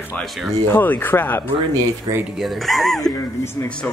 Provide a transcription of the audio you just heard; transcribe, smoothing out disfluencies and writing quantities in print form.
Flies here. Yeah. Holy crap. We're in the 8th grade together. I didn't know you were going to give me something so